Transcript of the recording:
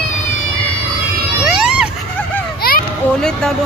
Ulit daw.